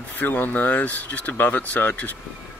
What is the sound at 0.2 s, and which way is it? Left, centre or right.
Speech, left.